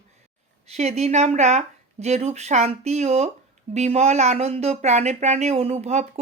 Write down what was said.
সেদিন আমরা যেরূপ শান্তি ও বিমল আনন্দ প্রাণে প্রাণে অনুভব।